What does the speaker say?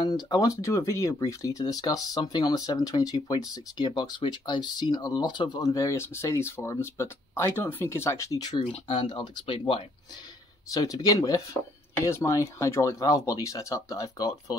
And I wanted to do a video briefly to discuss something on the 722.6 gearbox which I've seen a lot of on various Mercedes forums, but I don't think is actually true, and I'll explain why. So to begin with, here's my hydraulic valve body setup that I've got for